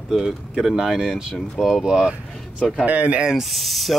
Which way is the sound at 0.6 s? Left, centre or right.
Centre.